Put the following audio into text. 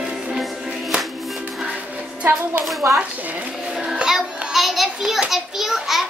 Tell them what we're watching. And if you